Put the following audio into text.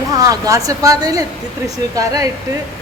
ആകാശപാതയിലെത്തി തൃശ്ശൂർക്കാരായിട്ട്.